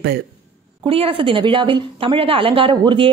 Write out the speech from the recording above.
குடியரசு தின விழாவில் தமிழக அலங்கார ஊர்தியை.